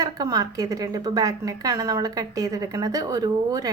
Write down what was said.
ഇറക്കം മാർക്ക് ചെയ്തിട്ടുണ്ട്. ഇപ്പോൾ ബാക്ക് നെക്കാണ് നമ്മൾ കട്ട് ചെയ്തെടുക്കുന്നത്. ഓരോ